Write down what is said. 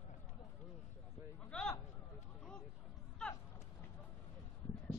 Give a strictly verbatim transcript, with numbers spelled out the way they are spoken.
Uwaga!